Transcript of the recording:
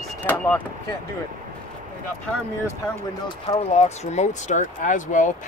Just can't lock, can't do it. We got power mirrors, power windows, power locks, remote start as well.